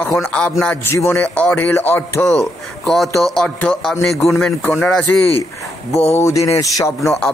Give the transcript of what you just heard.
তখন আপনার জীবনে অঢেল অর্থ, কত অর্থ আপনি গুনবেন কন্যা রাশি। বহুদিনের স্বপ্ন।